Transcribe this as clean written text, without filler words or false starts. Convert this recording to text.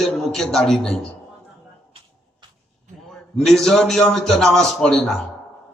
মুখে দাড়ি নেই, নিজ নিয়মিত নামাজ পড়ে না।